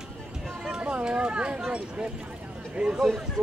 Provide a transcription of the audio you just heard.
Come on, Al. Hands ready, kid. Go.